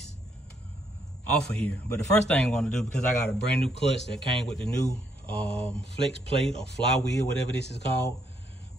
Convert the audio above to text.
Off of here. But the first thing I'm gonna do, because I got a brand new clutch that came with the new flex plate or flywheel, whatever this is called.